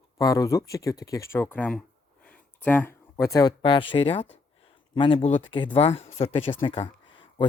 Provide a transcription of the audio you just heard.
Пару зубчиків таких, що окремо. Це оце от перший ряд. У мене було таких два сорти часника. Ось.